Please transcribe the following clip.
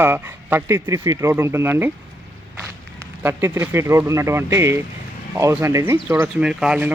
33 feet road ఉంటుందండి. 33 feet road ఉన్నటువంటి house అండి ఇది. చూడొచ్చు మీరు కాలనీలో.